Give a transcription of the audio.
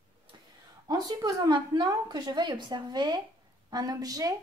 En supposant maintenant que je veuille observer un objet